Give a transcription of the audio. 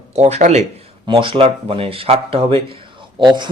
কষালে মশলার মানে স্বাদটা হবে।